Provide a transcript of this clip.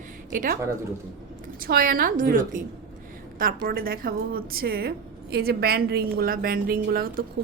এটা 6 আনা 2 রতি। 6 আনা 2 রতি। তারপরে দেখাবো হচ্ছে এই যে ব্যান্ড রিংগুলা। ব্যান্ড রিংগুলা তো খুব।